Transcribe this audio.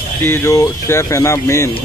की जो शेफ है ना मेन,